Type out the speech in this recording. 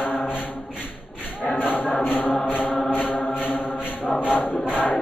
É nossa mãe, não posso.